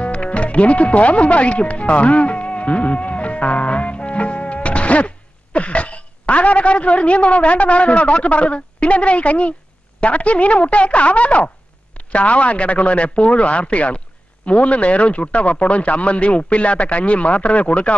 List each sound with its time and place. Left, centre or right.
0.0 s speech: left